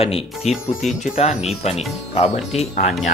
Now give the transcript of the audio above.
పని, తీర్పు తీర్చుట నీ పని. కాబట్టి ఆ